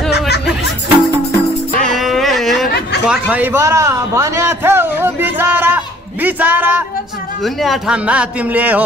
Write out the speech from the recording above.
कठैबर भन्या थियौ बिचरा बिचरा दुनियाँ ठाउँमा तिमीले हो।